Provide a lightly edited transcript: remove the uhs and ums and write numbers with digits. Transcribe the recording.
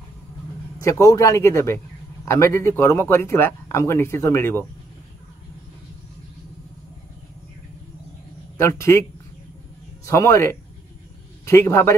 ସେ କେଉଁଠୁ ଆଣିକି ଦେବେ? ଆମେ ଯଦି କର୍ମ କରିଥିବା, ଆମକୁ ନିଶ୍ଚିତ ମିଳିବ। ତେଣୁ ଠିକ୍ ସମୟରେ ଠିକ୍ ଭାବରେ।